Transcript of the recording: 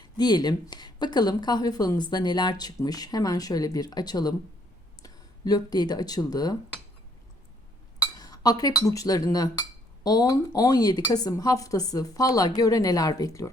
Diyelim. Bakalım kahve falınızda neler çıkmış. Hemen şöyle bir açalım. Löp diye de açıldı. Akrep burçlarını 10-17 Kasım haftası fala göre neler bekliyor?